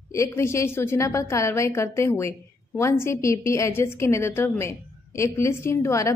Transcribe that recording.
एक विशेष सूचना पर कार्रवाई करते हुए 1 CPP Aegis के नेतृत्व में एक पुलिस टीम द्वारा।